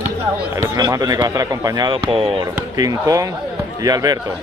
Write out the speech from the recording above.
Ahí lo tenemos, Anthony, que va a estar acompañado por King Kong y Alberto.